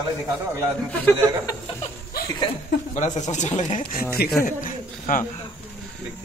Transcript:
दिखा दो, अगला आदमी खुश हो जाएगा। ठीक है, बड़ा सा शौचालय है। ठीक है, हाँ।